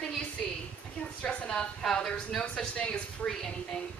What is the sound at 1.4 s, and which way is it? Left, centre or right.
Speech, centre.